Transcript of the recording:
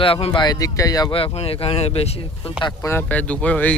এখন বাইরের দিকটায় যাবো। এখন এখানে বেশিক্ষণ থাকবো না, প্রায় দুপুর হয়ে।